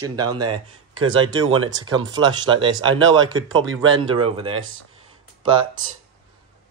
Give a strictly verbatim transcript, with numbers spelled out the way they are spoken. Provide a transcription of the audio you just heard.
Down there, because I do want it to come flush like this. I know I could probably render over this, but